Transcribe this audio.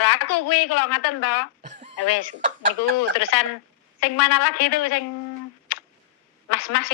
Aku kuwi kula ngaten to. Ya wis niku terusan sing mana lagi itu, sing mas-mas.